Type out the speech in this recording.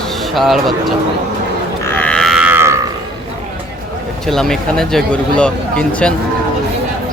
ষাঁড় বাচ্চা। দেখছিলাম এখানে যে গরুগুলো কিনছেন।